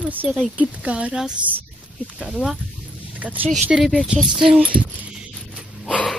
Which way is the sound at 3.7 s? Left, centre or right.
Centre.